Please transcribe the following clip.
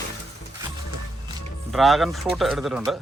Dragon fruit എടുത്തിട്ടുണ്ട്.